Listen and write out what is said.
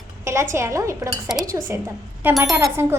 ఎలా చేయాలో ఇప్పుడు ఒకసారి చూసేద్దాం. టమాటా రసం.